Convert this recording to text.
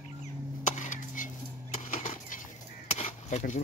ఇక్కడ.